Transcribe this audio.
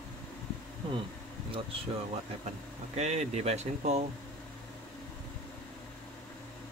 Not sure what happened. Okay, device info.